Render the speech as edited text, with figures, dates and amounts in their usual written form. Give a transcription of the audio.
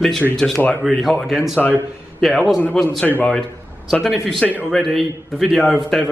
Literally just like really hot again. So yeah, I wasn't too worried. So I don't know if you've seen it already, the video of Dev.